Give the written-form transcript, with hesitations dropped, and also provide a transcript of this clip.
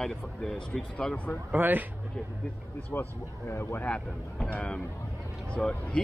The street photographer. Right. Okay, so this was what happened. So he.